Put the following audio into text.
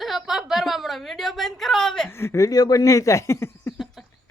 તમે પપ ભરવા મળો, વિડીયો બંધ કરો હવે. વિડીયો બંધ નહીં થાય.